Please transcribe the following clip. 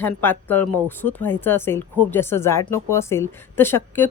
छान पातळ मऊसूत व्हायचं असेल, खूप जास्त जाड नको असेल तर शक्यतो.